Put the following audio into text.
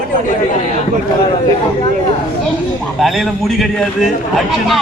தலையில முடி கிடையாது. அடிச்சுன்னா.